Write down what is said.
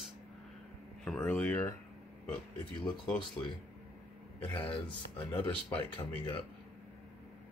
From earlier, but if you look closely, it has another spike coming up.